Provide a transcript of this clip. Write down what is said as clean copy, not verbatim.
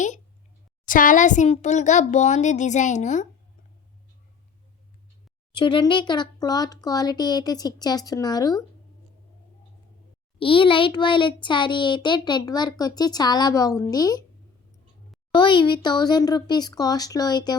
చాలా సింపుల్గా బాగుంది డిజైన్. చూడండి, ఇక్కడ క్లాత్ క్వాలిటీ అయితే చెక్ చేస్తున్నారు. ఈ లైట్ వైలెట్ శారీ అయితే థ్రెడ్ వర్క్ వచ్చి చాలా బాగుంది. సో ఇవి 1000 రూపీస్ కాస్ట్లో అయితే.